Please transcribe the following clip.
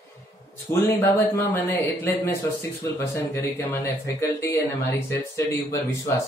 સ્કૂલની બાબતમાં મને એટલે જ મેં સ્વસ્તિક સ્કૂલ પસંદ કરી કે મને ફેકલ્ટી અને મારી સેલ્ફ સ્ટડી ઉપર વિશ્વાસ.